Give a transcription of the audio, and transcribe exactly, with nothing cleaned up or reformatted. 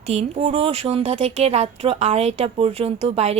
দিন পুরো সন্ধ্যা থেকে রাত্র আড়াইটা পর্যন্ত বাইরে।